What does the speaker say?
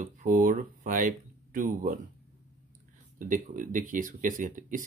4 5 2 1। तो देखिए इसको कैसे कहते हैं। इस।